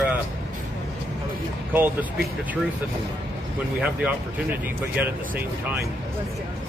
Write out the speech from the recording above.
Called to speak the truth and when we have the opportunity, but yet at the same time,